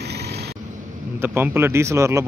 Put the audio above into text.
இந்த பம்பில் டீசல் வரல.